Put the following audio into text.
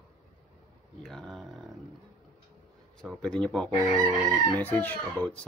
Yan. So, pwede niyo po ako message about sa